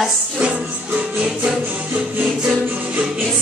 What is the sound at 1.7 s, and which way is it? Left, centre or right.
Music, right.